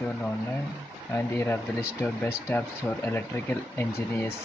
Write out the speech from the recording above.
Online, and here are the list of best apps for electrical engineers.